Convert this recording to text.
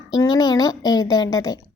ഇങ്ങനെയാണ് എഴുതേണ്ടത്.